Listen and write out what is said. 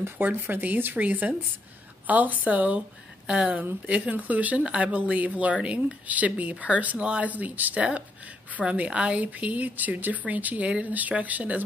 Important for these reasons. Also, in conclusion, I believe learning should be personalized at each step, from the IEP to differentiated instruction, as